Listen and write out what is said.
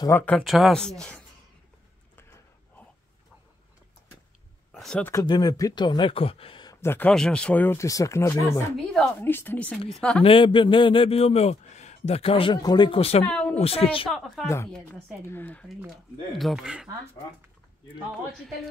Svaka čast. A sad kad bi me pitao neko da kažem svoj utisak, ne bi umeo. Ja sam video, ništa nisam video. Ne bi umeo da kažem koliko sam ushićen. Da. Da sedim unutra, Dobro. A? Pa hoćete li?